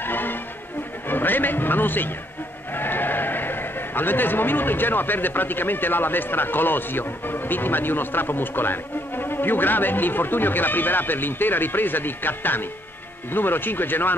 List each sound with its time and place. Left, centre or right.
0.0 s music: left
1.0 s a man's voice: left